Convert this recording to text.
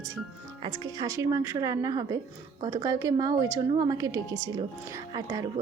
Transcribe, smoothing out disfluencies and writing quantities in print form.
আজকে খাসির মাংস রান্না হবে। গতকালকে মা ওই জন্যও আমাকে ডেকেছিল। আর তার উপর।